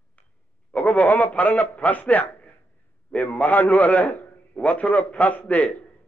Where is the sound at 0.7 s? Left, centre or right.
Left.